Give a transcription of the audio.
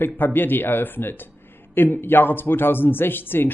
Pobedy eröffnet. Im Jahre 2016